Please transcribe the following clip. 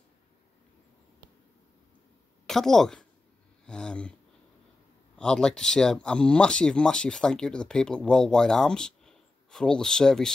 Catalogue. I'd like to say a massive, massive thank you to the people at Worldwide Arms for all the service.